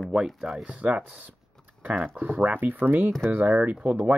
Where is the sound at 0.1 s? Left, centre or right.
Centre.